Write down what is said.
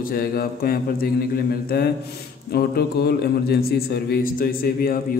जाएगा। आपको यहाँ पर देखने के लिए मिलता है auto call emergency service, तो इसे भी आप।